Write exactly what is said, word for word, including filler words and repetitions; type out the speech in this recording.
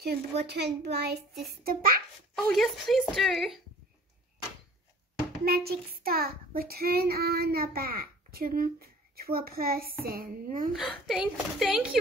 To return my sister back? Oh, yes, please do. Magic star, return Anna back to, to a person. Thank, thank you.